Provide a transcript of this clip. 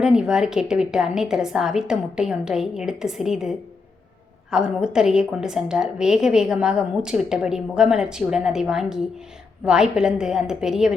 இவ்வாறு கேட்டுவிட்டு அன்னை தெரசா அவித்த முட்டையொன்றை எடுத்து சிறிது அவர் முகத்தருகே கொண்டு சென்றார். வேக வேகமாக மூச்சு விட்டபடி முகமலர்ச்சியுடன் அதை வாங்கி வாய் பிளந்து அந்த பெரியவரின்.